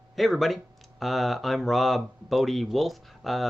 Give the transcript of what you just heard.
Hey everybody, I'm Rob Bodie Wolf.